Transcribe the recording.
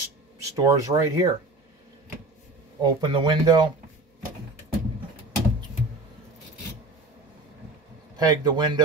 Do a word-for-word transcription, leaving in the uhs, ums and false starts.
Stores right here. Open the window, peg the window.